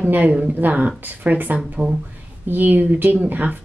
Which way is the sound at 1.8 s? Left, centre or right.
Centre.